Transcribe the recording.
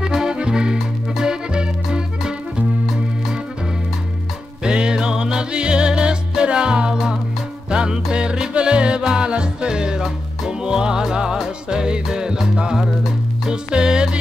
Pero nadie esperaba tan terrible balacera como a las 6 de la tarde sucedió.